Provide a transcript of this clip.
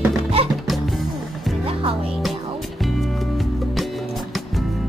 I'm in the hallway now.